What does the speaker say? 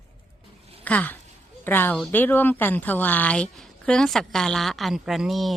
ค่ะ เราได้ร่วมกันถวายเครื่องสักการะอันประณี